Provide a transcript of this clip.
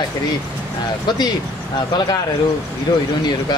कति कलाकारहरू हिरो हिरोइनीहरूका।